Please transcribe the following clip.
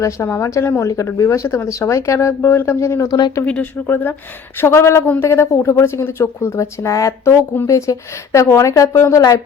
আসলাম আমার চ্যানেল মল্লিকা বিবাসে। তোমাদের সবাইকে আরও একবার welcome জানিয়ে নতুন একটা ভিডিও শুরু করে দিলাম। সকালবেলা ঘুম থেকে দেখো উঠে পড়েছি, কিন্তু চোখ খুলতে পারছি না, এত ঘুম পেয়েছে। দেখো অনেক রাত পর্যন্ত লাইভ।